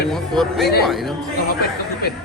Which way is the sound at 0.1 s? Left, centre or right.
Centre.